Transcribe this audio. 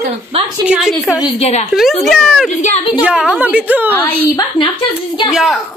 Bak şimdi annesi Rüzgar'a. Rüzgar. Rüzgar bir dur. Ya ama bir dur. Ay bak ne yapacağız Rüzgar? Ya.